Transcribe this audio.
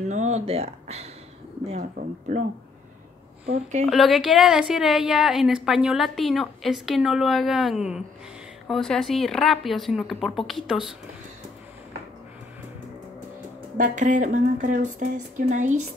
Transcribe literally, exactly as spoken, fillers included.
No de, de arromplón. Porque lo que quiere decir ella en español latino es que no lo hagan, o sea, así rápido, sino que por poquitos. Va a creer, van a creer ustedes que una